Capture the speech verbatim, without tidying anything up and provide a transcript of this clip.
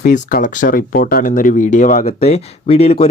Office collection റിപ്പോർട്ടാണ് ഇന്നൊരു video ഭാഗത്ത്. വീഡിയോയിൽ.